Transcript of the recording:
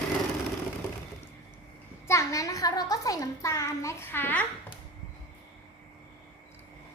จากนั้นนะคะเราก็ใส่น้ำตาลนะคะ